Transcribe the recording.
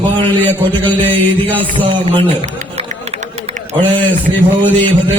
കോട്ടക്കലിന്റെ ഇതിഹാസ മണ്ണ്. അവിടെ ശ്രീ ഭഗവതി.